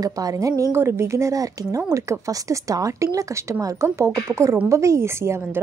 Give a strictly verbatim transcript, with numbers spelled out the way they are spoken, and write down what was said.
இங்கே பாருங்கள், நீங்கள் ஒரு பிகினராக இருக்கீங்கன்னா உங்களுக்கு ஃபஸ்ட்டு ஸ்டார்டிங்கில் கஷ்டமாக இருக்கும், போக போக ரொம்பவே ஈஸியாக வந்துடும்.